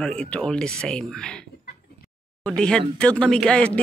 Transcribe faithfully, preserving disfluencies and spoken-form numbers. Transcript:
It's all the same. They had tilt na mi, guys.